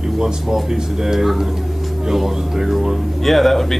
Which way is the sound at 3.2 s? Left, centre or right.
Centre.